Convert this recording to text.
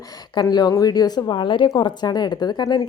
കാരണം long videos വളരെ കുറച്ചാണ് എടുത്തത്. കാരണം എനിക്ക്